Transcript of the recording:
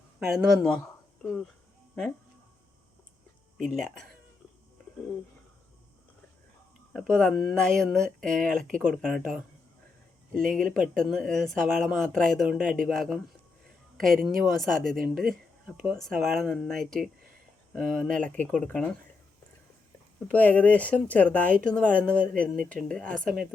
വഴന്ന് വന്നോ? ഇല്ല. അപ്പോൾ നന്നായി ഒന്ന് ഇളക്കി കൊടുക്കണം കേട്ടോ. ഇല്ലെങ്കിൽ പെട്ടെന്ന് സവാള മാത്രമായതുകൊണ്ട് അടിഭാഗം കരിഞ്ഞു പോകാൻ സാധ്യതയുണ്ട്. അപ്പോൾ സവാള നന്നായിട്ട് ഒന്ന് ഇളക്കി കൊടുക്കണം. അപ്പോൾ ഏകദേശം ചെറുതായിട്ടൊന്ന് വഴന്ന് വരുന്നിട്ടുണ്ട്. ആ സമയത്ത്.